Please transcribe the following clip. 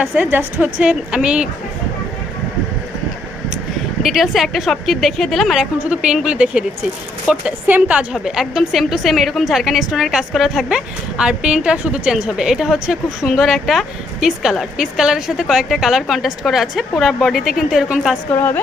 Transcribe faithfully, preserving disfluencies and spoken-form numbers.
আছে। জাস্ট হচ্ছে আমি ডিটেলসে একটা সব কিছু দেখিয়ে দিলাম, আর এখন শুধু প্রিন্টগুলো দেখিয়ে দিচ্ছি। সেম কাজ হবে, একদম same to same এরকম ঝাড়খান স্টোনের কাজ করা থাকবে, আর প্রিন্টটা শুধু চেঞ্জ হবে। এটা হচ্ছে খুব সুন্দর একটা piece colour, piece কালারের সাথে কয়েকটা কালার কন্ট্রাস্ট করা আছে। পুরো বডিতে কিন্তু এরকম কাজ করা হবে।